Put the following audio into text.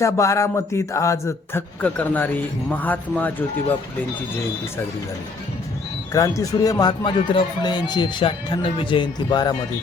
बारामतीत आज थक्क करणारी महात्मा ज्योतिबा फुलेंची जयंती साजरी झाली. क्रांतीसूर्य महात्मा ज्योतिराव फुले यांची 198वी जयंती बारामतीत.